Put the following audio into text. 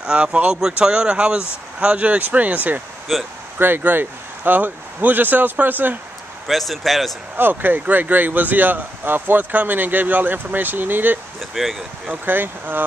From Oakbrook Toyota. How's your experience here? Good. Great, great. Who's your salesperson? Preston Patterson. Okay, great, great. Was he forthcoming and gave you all the information you needed? Yes, very good. Very Okay.